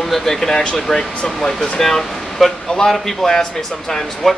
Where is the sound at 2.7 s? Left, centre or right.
Left.